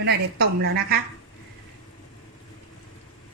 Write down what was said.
หน่อยได้ต้มแล้วนะคะ